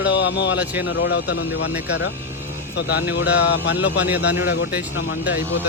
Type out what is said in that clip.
అమ్మ వాళ్ళ చేను రోడ్ అవతల ఉంది 1 ఎకర్. సో దాన్ని కూడా పనిలో పని దాన్ని కూడా కొట్టేసినామంటే అయిపోతుంది.